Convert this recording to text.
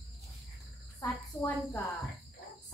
สัดส่วนก็